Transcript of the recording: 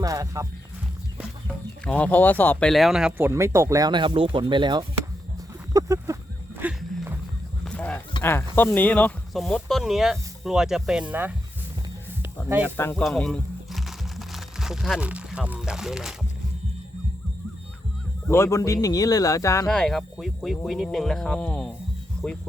มาครับ อ๋อเพราะว่าสอบไปแล้วนะครับ ฝนไม่ตกแล้วนะครับ รู้ผลไปแล้ว อ่ะต้นนี้เนาะ สมมติต้นเนี้ยกลัวจะเป็นนะ ตอนนี้ตั้งกล้องนิดนึง ทุกท่านทำแบบนี้นะครับ โรยบนดินอย่างนี้เลยเหรออาจารย์ ใช่ครับคุยคุยคุยนิดนึงนะครับ อ๋อ คุย